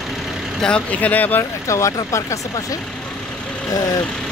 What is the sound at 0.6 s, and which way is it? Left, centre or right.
Speech, left.